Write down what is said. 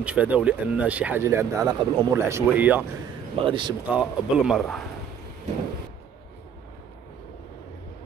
نتفاداو، لأن شي حاجة اللي عندها علاقة بالأمور العشوائية ما غاديش تبقى بالمرة.